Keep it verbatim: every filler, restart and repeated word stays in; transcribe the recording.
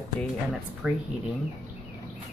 And it's preheating.